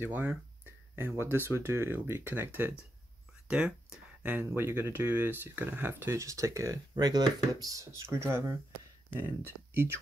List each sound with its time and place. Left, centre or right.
0.0 s speech: right
3.4 s speech: centre
4.2 s speech: right